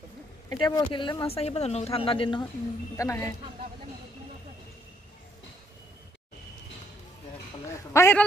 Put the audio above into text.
এতিয়া বৰশী ল'লে মাছ আহিব জানো? ঠাণ্ডা দিন নহয়, এতিয়া নাহে। অঁ, সেইটো।